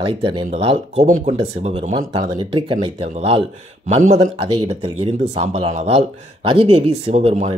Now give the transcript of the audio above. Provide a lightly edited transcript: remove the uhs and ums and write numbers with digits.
கலைத்த நேர்ந்ததால் கோபம் கொண்ட சிவபெருமான் தனது நெற்றிக்கண்ணை திறந்ததால் மன்மதன் அதே இடத்தில் எரிந்து சாம்பலானதால் ரதிதேவி சிவபெருமானிடம்.